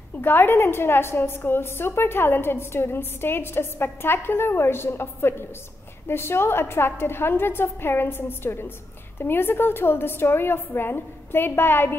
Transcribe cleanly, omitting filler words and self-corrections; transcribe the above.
Garden International School's super talented students staged a spectacular version of Footloose. The show attracted hundreds of parents and students. The musical told the story of Ren, played by IB.